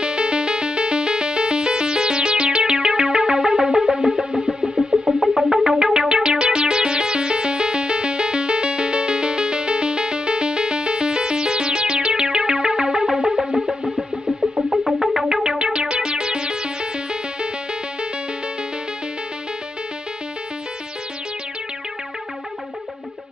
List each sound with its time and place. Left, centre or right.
0.0 s music: right
5.2 s music: centre
14.4 s music: centre
15.1 s music: centre
15.6 s music: right